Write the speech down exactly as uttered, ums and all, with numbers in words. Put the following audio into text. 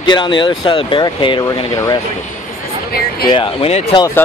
Get on the other side of the barricade or we're gonna get arrested. Is this the barricade? Yeah, we need to tell us.